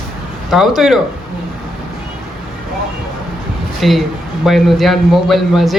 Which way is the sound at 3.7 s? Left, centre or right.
Centre.